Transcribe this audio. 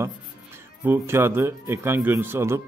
Bu kağıdı ekran görüntüsü alıp